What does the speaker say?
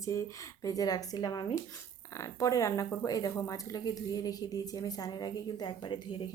ভেজে রাখছিলাম আমি, আর পরে রান্না করবো। এই দেখো মাছগুলোকে ধুয়ে রেখে দিয়েছি আমি, স্নানের আগে কিন্তু একবারে ধুয়ে রেখে।